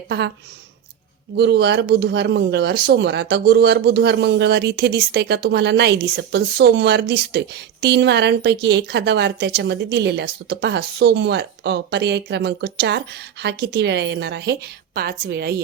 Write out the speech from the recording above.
पहा, गुरुवार, बुधवार, मंगळवार, सोमवार. आता गुरुवार, बुधवार, मंगळवार इथे दिसतंय का तुम्हाला? नाही दिसत, पण सोमवार दिसतोय. तीन वारांपैकी एखादा वार त्याच्यामध्ये दिलेला असतो. तर पहा, सोमवार पर्याय क्रमांक 4 हा किती वेळा येणार आहे? 5 वेळा.